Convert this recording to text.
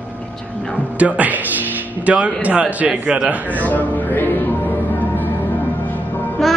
No. Don't touch it, Greta. So pretty.